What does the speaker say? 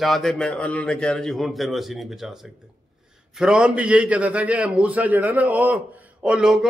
दे। मैं अल्लाह ने कह रहा जी हुण तेनू असी नहीं बचा सकते। फिरौन भी यही कहता था कि मूसा जड़ा ना ओ लोगों।